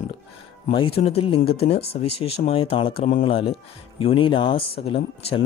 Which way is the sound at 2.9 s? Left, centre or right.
Left.